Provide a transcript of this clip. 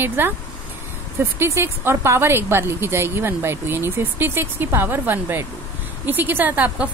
8 56 और पावर एक बार लिखी जाएगी 1/2, यानी 56 की पावर 1/2। इसी के साथ आपका।